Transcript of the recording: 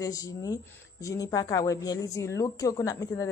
Jini, Jini pa ka wè byen. Li di look ke w konn ap mete nan.